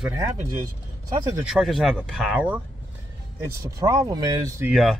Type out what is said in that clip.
What happens is, it's not that the truck doesn't have the power. It's the problem is the